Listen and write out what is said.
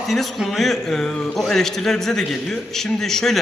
Ettiğiniz konuyu o eleştiriler bize de geliyor. Şimdi şöyle.